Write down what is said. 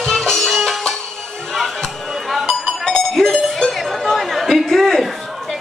100, 200.